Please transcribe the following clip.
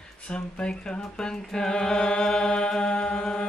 Sampai kapankah?